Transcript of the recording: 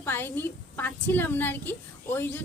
পাচ্ছিলাম না আর কি, ওই জন্য।